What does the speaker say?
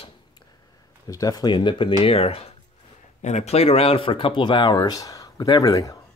There's definitely a nip in the air. And I played around for a couple of hours with everything.